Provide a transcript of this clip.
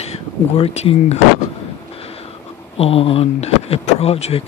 Working on a project.